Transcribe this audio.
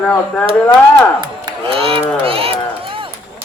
แล้วแต่เวลา